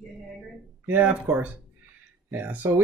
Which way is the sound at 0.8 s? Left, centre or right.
Right.